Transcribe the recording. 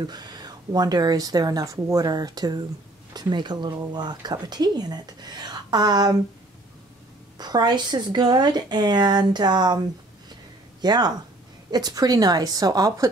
Wonder, is there enough water to make a little cup of tea in it? Price is good, and yeah, it's pretty nice. So I'll put